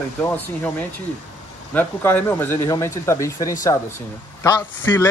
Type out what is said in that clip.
Então, assim, realmente, não é porque o carro é meu, mas ele realmente tá bem diferenciado, assim, né? Tá filé.